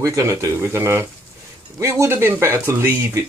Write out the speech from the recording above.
We're going to do, it would have been better to leave it.